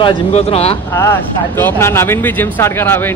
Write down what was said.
Gym को तो ना, तो अपना नवीन भी जिम स्टार्ट करा हुआ।